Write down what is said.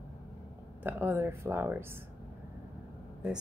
The other flowers.